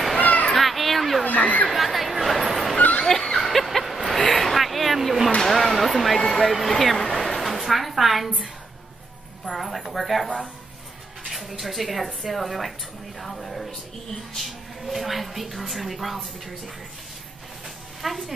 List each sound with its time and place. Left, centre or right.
0.2 s children playing: left
0.5 s children playing: centre
1.2 s chatter: left
1.7 s chatter: centre
2.4 s dog: centre
3.1 s a sound: centre
3.3 s a sound: centre
7.3 s a sound: centre
9.5 s a woman's voice: centre
16.2 s a woman's voice: centre
18.0 s a woman's voice: centre